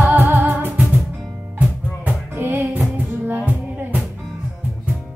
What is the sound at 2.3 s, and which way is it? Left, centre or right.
Music, right.